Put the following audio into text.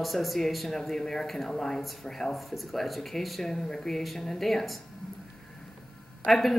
Association of the American Alliance for Health, Physical Education, Recreation, and Dance. I've been